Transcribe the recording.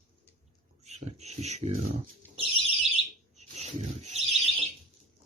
Kursak şişiyor. Şişiyor, şişiyor.